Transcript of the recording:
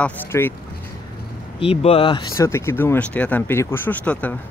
Street, ибо все-таки думаю, что я там перекушу что-то.